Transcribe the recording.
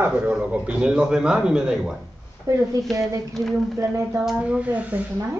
Pero lo que opinen los demás a mí me da igual. Pero si quieres describir un planeta o algo, que el personaje.